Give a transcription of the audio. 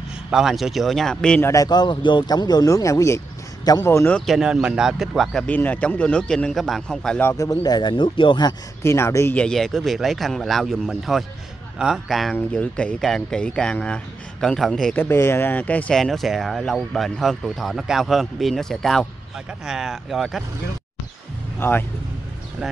Bảo hành sửa chữa nha. Pin ở đây có vô chống vô nước nha quý vị, chống vô nước cho nên mình đã kích hoạt cái pin chống vô nước, cho nên các bạn không phải lo cái vấn đề là nước vô ha. Khi nào đi về về cứ việc lấy khăn và lau giùm mình thôi. Đó, càng giữ kỹ càng kỹ càng cẩn thận thì cái xe nó sẽ lâu bền hơn, tuổi thọ nó cao hơn, pin nó sẽ cao. Rồi khách hàng, rồi khách rồi.